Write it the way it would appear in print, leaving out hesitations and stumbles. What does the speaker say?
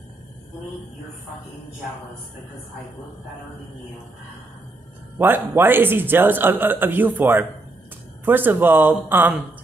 You're fucking jealous because I look better than you. Why is he jealous of you for? First of all,